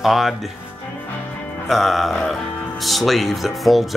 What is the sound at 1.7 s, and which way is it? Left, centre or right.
Speech, centre.